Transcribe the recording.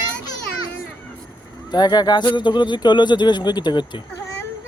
তা একা একা আছে তো তোকে তো কেউ যেতে গেছিস কিতে করতে।